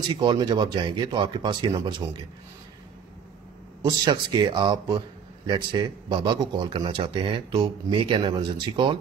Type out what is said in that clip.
Call में जब आप जाएंगे तो आपके पास ये नंबर्स होंगे। उस शख्स के आप लेट से बाबा को कॉल करना चाहते हैं तो make an emergency call.